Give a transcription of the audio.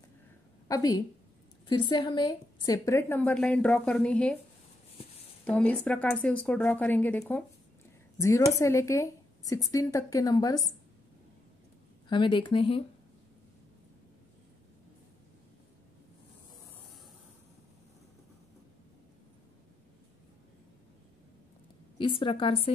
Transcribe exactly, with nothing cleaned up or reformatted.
अभी फिर से हमें separate number line draw करनी है, तो हम इस प्रकार से उसको ड्रॉ करेंगे। देखो, जीरो से लेके सिक्सटीन तक के नंबर्स हमें देखने हैं इस प्रकार से।